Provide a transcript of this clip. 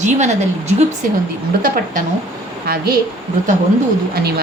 ಜೀವನದಲ್ಲಿ ಜಿಗುಪ್ಸೆ ಹೊಂದಿ ಮೃತಪಟ್ಟನೋ ಹಾಗೆ ಮೃತ ಹೊಂದುವುದು ಅನಿವಾರ್ಯ.